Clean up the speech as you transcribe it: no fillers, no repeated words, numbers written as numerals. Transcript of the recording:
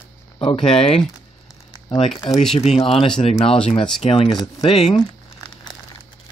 Okay. Like, at least you're being honest and acknowledging that scaling is a thing.